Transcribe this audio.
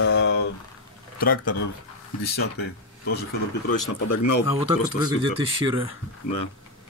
Трактор 10-й тоже Федор Петрович нам подогнал. А вот так вот выглядят эфиры. Да.